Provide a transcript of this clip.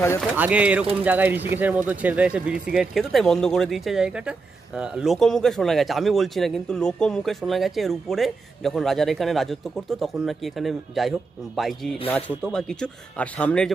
আগে এরকম জায়গায় ঋষিকেশের মতো ছেলেরা এসে বিড়ি সিগারেট খেত, তাই বন্ধ করে দিয়েছে জায়গাটা। লোকমুখে শোনা গেছে, আমি বলছি না, কিন্তু লোকমুখে শোনা গেছে এর উপরে যখন রাজার এখানে রাজত্ব করতো তখন নাকি এখানে যাই হোক বাইজি নাচ হতো বা কিছু। আর সামনের যে